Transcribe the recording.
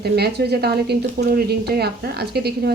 Match হয়ে যায় তাহলে কিন্তু পুরো রিডিংটাই আপনার। আজকে দেখে নেওয়া।